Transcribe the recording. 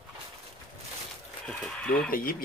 ดูแต่ยิบ